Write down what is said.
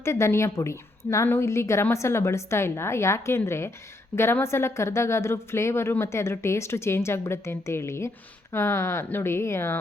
ಮತ್ತು ಧನಿಯಾ ಪುಡಿ. ನಾನು ಇಲ್ಲಿ ಗರಂ ಮಸಾಲ ಬಳಸ್ತಾ ಇಲ್ಲ, ಯಾಕೆ ಅಂದರೆ ಗರಂ ಮಸಾಲ ಕರೆದಾಗ ಅದ್ರ ಫ್ಲೇವರು ಮತ್ತು ಅದ್ರ ಟೇಸ್ಟು ಚೇಂಜ್ ಆಗಿಬಿಡುತ್ತೆ ಅಂತೇಳಿ. ನೋಡಿ.